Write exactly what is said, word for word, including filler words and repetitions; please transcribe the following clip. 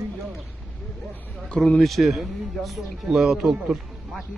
Кырымдын ичи ылайга толуптур.